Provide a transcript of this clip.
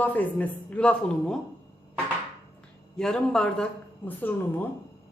Yulaf ezmesi, yulaf unumu, yarım bardak mısır unumu,